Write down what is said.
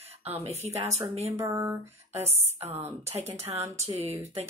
If you guys remember us taking time to think